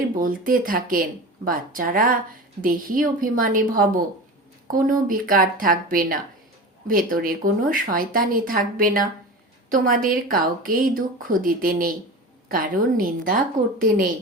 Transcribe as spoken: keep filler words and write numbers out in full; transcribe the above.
বলতে থাকেন, বাচ্চারা দেহি অভিমানী ভব, কোনো বিকার থাকবে না, ভেতরে কোনো শয়তানি থাকবে না। তোমাদের কাউকেই দুঃখ দিতে নেই, কারোর নিন্দা করতে নেই।